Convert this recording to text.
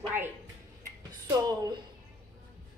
Right. So.